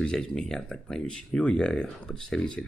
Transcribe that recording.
Взять меня, так мою семью, я представитель.